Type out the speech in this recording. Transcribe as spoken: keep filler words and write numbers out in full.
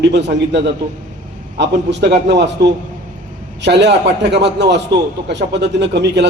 पण सांगितला जातो. आपण पुस्तकातनं वाचतो, शालेय पाठ्यक्रमातनं वाचतो, तो कशा पद्धतीनं कमी केला.